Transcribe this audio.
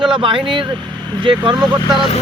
বাহিনীর যে কর্মকর্তারা।